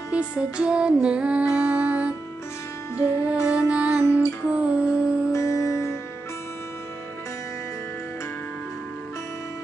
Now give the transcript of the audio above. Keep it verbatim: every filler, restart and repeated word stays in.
Sejenak denganku.